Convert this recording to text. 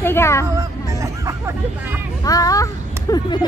Sige. Oo.